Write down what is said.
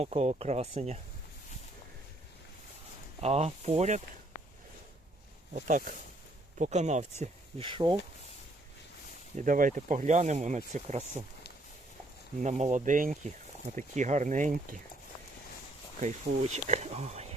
Красеня. А поряд, отак по канавці йшов. І давайте поглянемо на цю красу. На молоденькі, отакі гарненькі. Кайфучик. Ой.